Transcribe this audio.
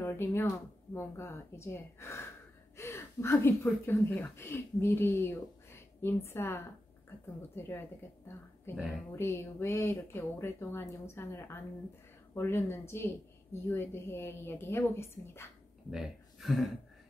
올리면 뭔가 이제 마음이 불편해요. 미리 인사 같은 거 드려야 되겠다. 그냥 네. 우리 왜 이렇게 오랫동안 영상을 안 올렸는지 이유에 대해 이야기해 보겠습니다. 네.